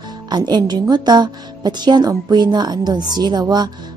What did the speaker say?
An en ringawt a, Pathian awmpuina an dawn si lo a.